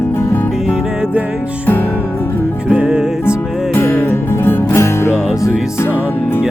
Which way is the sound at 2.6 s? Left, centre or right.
Centre.